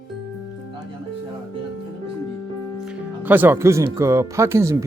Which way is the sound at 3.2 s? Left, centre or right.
Centre.